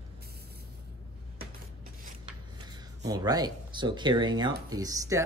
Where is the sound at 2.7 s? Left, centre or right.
Centre.